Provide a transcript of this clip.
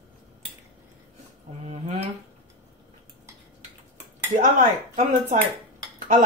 See, I'm the type, I